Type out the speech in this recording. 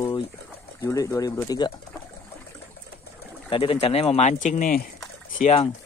Juli 2023. Tadi rencananya mau mancing nih siang.